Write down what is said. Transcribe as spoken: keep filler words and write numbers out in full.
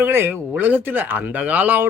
உலகத்தில் அந்த காலம்.